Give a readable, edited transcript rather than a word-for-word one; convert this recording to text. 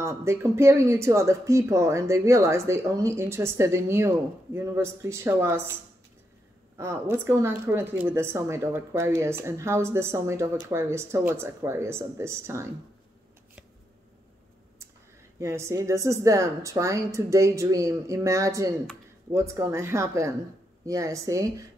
They're comparing you to other people and they realize they're only interested in you. Universe, please show us what's going on currently with the soulmate of Aquarius, and how is the soulmate of Aquarius towards Aquarius at this time. Yeah, see, this is them trying to daydream, imagine what's going to happen. Yeah, see?